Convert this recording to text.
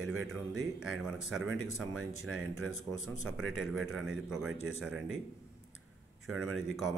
Elevator ఉంది. And మనకు సర్వెంట్కి సంబంధించిన ఎంట్రన్స్ కోసం సపరేట్ ఎలివేటర్ అనేది ప్రొవైడ్ చేశారండి. చూడండి, మన ఇది కామన్.